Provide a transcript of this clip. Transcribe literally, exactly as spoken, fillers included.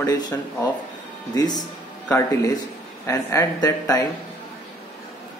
Of this cartilage, and at that time.